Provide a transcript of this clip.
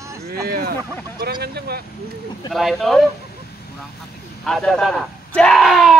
Iya. Kurang kenceng, Pak. Setelah itu Hadasana.